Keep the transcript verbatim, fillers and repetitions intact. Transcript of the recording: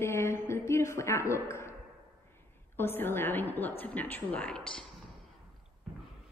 There with a beautiful outlook, also allowing lots of natural light.